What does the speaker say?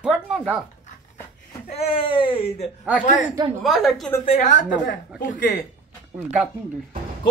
Pode mandar. Eita! Aqui não tem. Mas aqui não tem rato, não, né? Por quê? Os gatos não deixam.